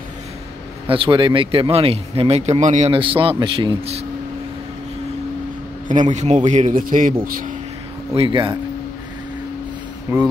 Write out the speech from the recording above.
That's where they make their money. They make their money on their slot machines. And then we come over here to the tables. We got.